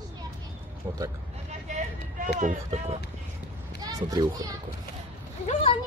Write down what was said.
Вот так. Папа, ухо такое. Смотри, ухо какое.